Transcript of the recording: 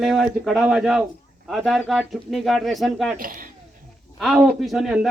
લેવા કઢાવવા જાઓ, આધાર કાર્ડ, ચૂંટણી card, ration card, આ ઓફિસોની અંદર.